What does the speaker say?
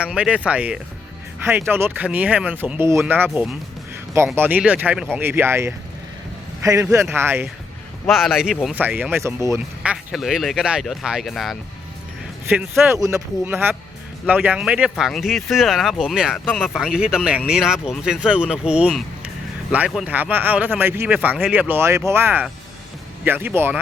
ยังไม่ได้ใส่ ให้เจ้ารถคันนี้ให้มันสมบูรณ์นะครับผมกล่องตอนนี้เลือกใช้เป็นของ API ให้เพื่อนๆทาย ว่าอะไรที่ผมใส่ยังไม่สมบูรณ์อ่ะเฉลยเลยก็ได้เดี๋ยวทายกันนาน เซ็นเซอร์อุณหภูมินะครับ เรายังไม่ได้ฝังที่เสื้อนะครับผมเนี่ยต้องมาฝังอยู่ที่ตำแหน่งนี้นะครับผมเซ็นเซอร์อุณหภูมิ หลายคนถามว่าเอ้าแล้วทำไมพี่ไม่ฝังให้เรียบร้อย เพราะว่า อย่างที่บอกนะ